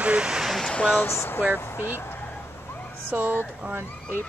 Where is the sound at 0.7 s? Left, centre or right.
Left.